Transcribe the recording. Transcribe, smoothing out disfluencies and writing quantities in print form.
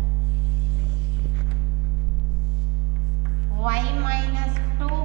Y minus 2.